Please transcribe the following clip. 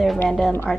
Random art.